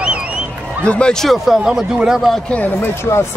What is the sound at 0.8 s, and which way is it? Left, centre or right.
Speech, centre.